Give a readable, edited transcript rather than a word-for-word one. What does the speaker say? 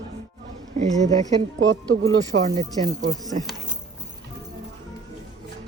এই যে দেখেন কতগুলো স্বর্ণের চেন পড়ছে।